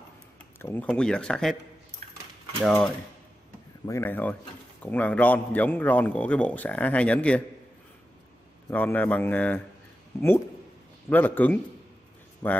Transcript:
Cũng không có gì đặc sắc hết. Rồi mấy cái này thôi, cũng là ron giống ron của cái bộ xả hai nhánh kia, ron bằng mút rất là cứng. Và.